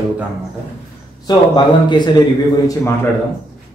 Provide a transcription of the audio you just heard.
అనమాట. So Bhagavanth kesari review గురించి మాట్లాడదాం.